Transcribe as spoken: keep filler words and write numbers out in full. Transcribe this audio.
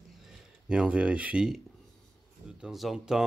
Et on vérifie. De temps en temps.